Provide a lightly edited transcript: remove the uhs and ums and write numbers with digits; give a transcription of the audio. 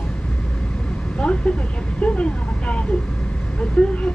もうすぐ100周年を迎える無痛。